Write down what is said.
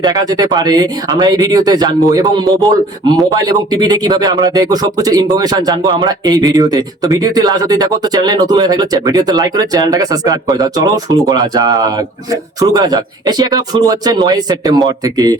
দেখা যেতে পারে আমরা এই ভিডিওতে জানবো এবং মোবাইল এবং টিভিতে কিভাবে আমরা দেখবো সবকিছু ইনফরমেশন জানবো আমরা এই ভিডিওতে। তো ভিডিওতে লাস্ট অবধি দেখো। তো চ্যানেলে নতুন হয়ে থাকলে ভিডিওতে লাইক করে চ্যানেলটাকে সাবস্ক্রাইব করে দাও। চলো শুরু করা যাক। এশিয়া কাপ শুরু হচ্ছে 9 সেপ্টেম্বর থেকে।